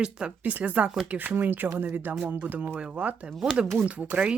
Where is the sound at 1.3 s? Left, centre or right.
Right.